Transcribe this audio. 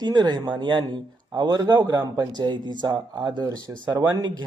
रहमान यांनी आवरगाव ग्रामपंचायतीचा आदर्श सर्वांनी घ्यावा.